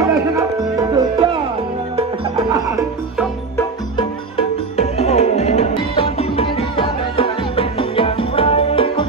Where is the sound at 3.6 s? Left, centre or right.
Centre.